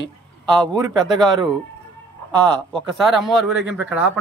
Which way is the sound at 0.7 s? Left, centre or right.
Centre.